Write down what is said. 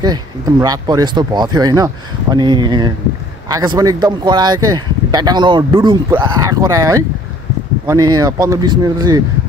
के एकदम रात परे जस्तो भएको थियो होइन। अनि आकाश पनि एकदम करायो के, डाटाउन डुडुङ पुरा करायो है। अनि 15-20 मिनटपछि।